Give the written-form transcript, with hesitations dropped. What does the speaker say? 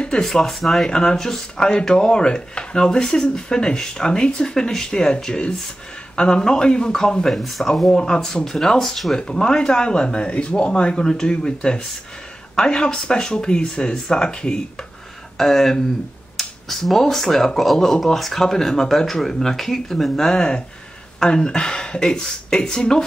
This last night and I adore it. Now this isn't finished. I need to finish the edges, and I'm not even convinced that I won't add something else to it, but my dilemma is, what am I going to do with this? I have special pieces that I keep. So mostly I've got a little glass cabinet in my bedroom and I keep them in there, and it's enough.